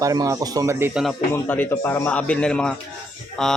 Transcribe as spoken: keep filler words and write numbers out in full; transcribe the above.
Para mga customer dito na pumunta dito para maabil nila mga.